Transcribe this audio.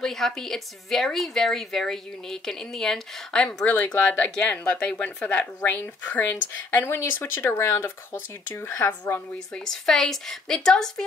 Happy. It's very, very, very unique, and in the end, I'm really glad again that they went for that rain print. And when you switch it around, of course, you do have Ron Weasley's face. It does feel